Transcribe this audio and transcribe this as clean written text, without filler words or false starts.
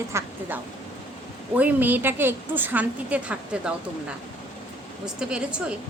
থাকতে দাও, ওই মেয়েটাকে একটু শান্তিতে থাকতে দাও তোমরা, বুঝতে পেরেছোই?